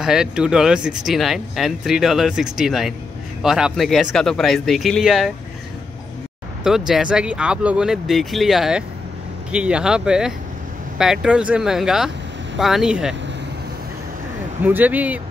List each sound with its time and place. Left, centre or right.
0.0 s speech: centre
6.9 s speech: centre
14.6 s speech: centre